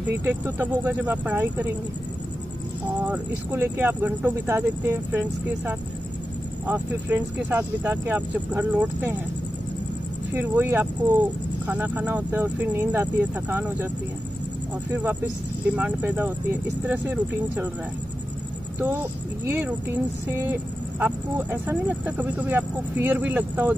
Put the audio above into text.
BTech तो तब होगा जब आप पढ़ाई करेंगे, और इसको लेके आप घंटों बिता देते हैं फ्रेंड्स के साथ, और फिर फ्रेंड्स के साथ बिता के आप जब घर लौटते हैं फिर वही आपको खाना खाना होता है और फिर नींद आती है, थकान हो जाती है और फिर वापस डिमांड पैदा होती है। इस तरह से रूटीन चल रहा है। तो ये रूटीन से आपको ऐसा नहीं लगता कभी कभी आपको फियर भी लगता हो?